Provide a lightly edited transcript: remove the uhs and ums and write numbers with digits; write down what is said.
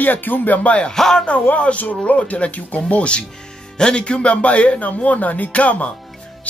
Kiumbe ambaye hana wazo lolote la kiukombozi, yaani kiumbe ambaye yeye namuona ni kama.